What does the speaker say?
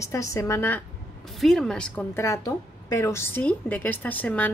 Esta semana firmas contrato, pero sí de que esta semana